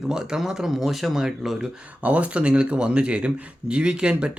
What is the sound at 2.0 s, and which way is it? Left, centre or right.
A man's voice, right.